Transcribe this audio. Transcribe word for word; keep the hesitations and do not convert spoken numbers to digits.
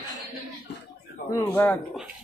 হুম।